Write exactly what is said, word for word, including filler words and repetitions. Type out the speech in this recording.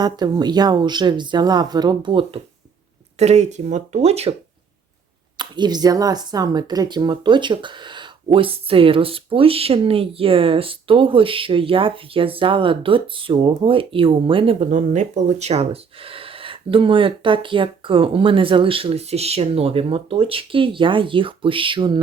Я вже взяла в роботу третій моточок і взяла саме третій моточок, ось цей розпущений, з того, що я в'язала до цього, і у мене воно не получалось. Думаю, так як у мене залишилися ще нові моточки, я їх пущу.